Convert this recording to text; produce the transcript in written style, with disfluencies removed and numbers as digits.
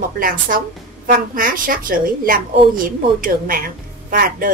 Một làn sóng văn hóa rác rưởi làm ô nhiễm môi trường mạng và đời.